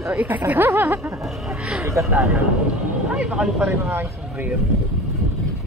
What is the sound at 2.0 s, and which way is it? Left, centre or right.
Speech, right.